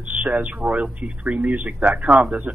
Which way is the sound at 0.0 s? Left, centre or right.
Right.